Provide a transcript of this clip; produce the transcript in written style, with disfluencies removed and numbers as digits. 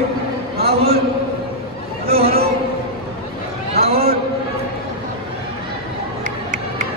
Rahul, hello hello Rahul.